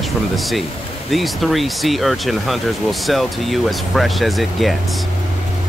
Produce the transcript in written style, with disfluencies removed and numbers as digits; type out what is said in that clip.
From the sea. These three sea urchin hunters will sell to you as fresh as it gets.